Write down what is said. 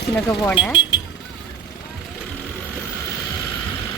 ബസ്സിനൊക്കെ പോണേ.